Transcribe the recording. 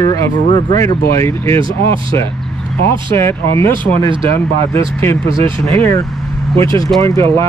Of a rear grader blade is offset. Offset on this one is done by this pin position here, which is going to allow